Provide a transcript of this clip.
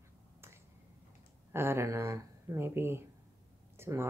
I don't know. Maybe tomorrow.